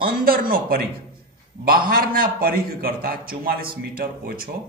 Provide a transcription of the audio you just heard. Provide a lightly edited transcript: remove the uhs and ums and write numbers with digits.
અંદરનો પરિઘ બહારના પરિઘ કરતા 44 મીટર ઓછો.